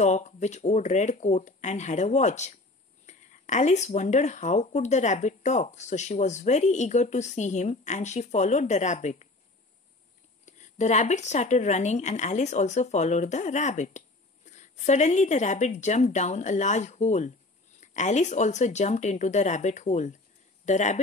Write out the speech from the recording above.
Talk, which wore red coat and had a watch. Alice wondered how could the rabbit talk, so she was very eager to see him and she followed the rabbit. The rabbit started running and Alice also followed the rabbit. Suddenly the rabbit jumped down a large hole. Alice also jumped into the rabbit hole. The rabbit